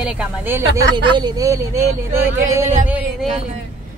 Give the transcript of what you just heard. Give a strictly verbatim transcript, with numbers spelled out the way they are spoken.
Dele, cama, dele, dele, dele, dele, dele, dele, dele, dele, dele.